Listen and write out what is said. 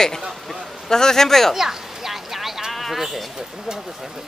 Kelas 1 SMP kau? Ya. Kelas 1 SMP. Ini kelas 1 SMP.